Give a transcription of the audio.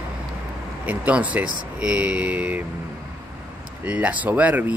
Entonces, la soberbia.